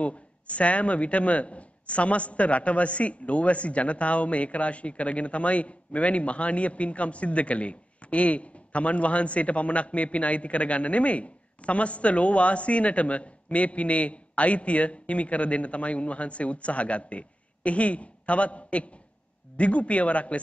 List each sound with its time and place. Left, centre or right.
0.0 s speech: left